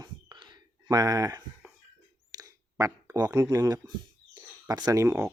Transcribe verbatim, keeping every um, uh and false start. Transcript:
มา ปัดออกนิดนึงครับ ปัดสนิมออก